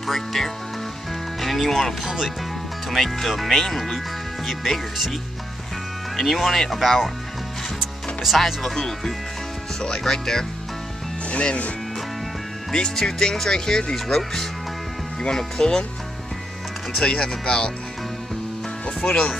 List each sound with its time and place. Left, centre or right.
0.0 s speech: centre
6.1 s speech: centre
7.8 s music: centre
8.7 s speech: centre
11.4 s speech: left
12.7 s speech: centre
17.2 s speech: centre
19.0 s speech: left